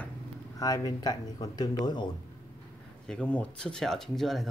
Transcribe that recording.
Hai bên cạnh thì còn tương đối ổn, chỉ có một chút sẹo chính giữa này thôi.